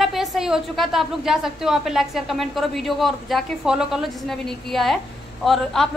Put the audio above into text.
Page सही हो चुका है, तो आप लोग जा सकते हो वहाँ पे, like share comment करो वीडियो को और जाके फॉलो कर लो जिसने भी नहीं किया है। और आप।